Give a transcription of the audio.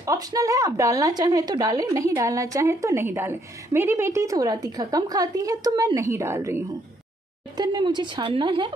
Optional है, आप डालना चाहें तो डालें, नहीं डालना चाहें तो नहीं डालें। मेरी बेटी थोड़ा तीखा कम खाती है तो मैं नहीं डाल रही हूँ। बर्तन में मुझे छानना है।